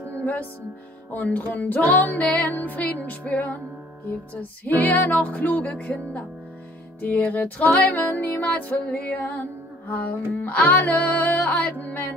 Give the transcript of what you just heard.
Müssen und rundum den Frieden spüren, gibt es hier noch kluge Kinder, die ihre Träume niemals verlieren, haben alle alten Menschen.